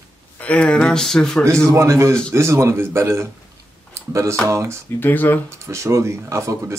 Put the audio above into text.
Yeah, that's it for This is one of his better songs. You think so? For surely. I fuck with this.